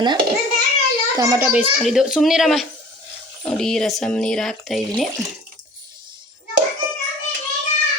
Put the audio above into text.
Tomato ಬೇಯಿಸ್ಕೊಂಡಿದ್ದು. ಸುಮ್ಮನಿರಮ್ಮ. ನೋಡಿ, ರಸಮ್ ನೀರು ಹಾಕ್ತಾಯಿದ್ದೀನಿ.